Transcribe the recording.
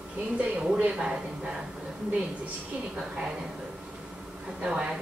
굉장히 오래 가야 된다는 거예요. 근데 이제 시키니까 가야 되는 거예요. 갔다 와야.